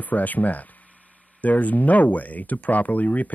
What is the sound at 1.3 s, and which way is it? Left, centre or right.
Speech, left.